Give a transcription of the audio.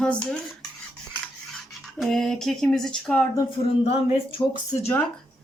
Hazır. Kekimizi çıkardım fırından ve çok sıcak.